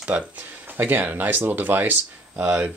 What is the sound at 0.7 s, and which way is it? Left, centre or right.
Speech, right.